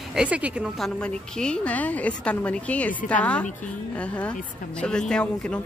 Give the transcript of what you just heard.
Esse aqui que não tá no manequim, né? Esse tá no manequim? Esse tá no manequim. Uhum. Esse também. Deixa eu ver se tem algum que não.